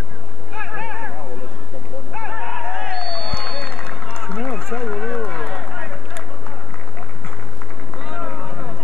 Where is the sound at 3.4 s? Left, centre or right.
Centre.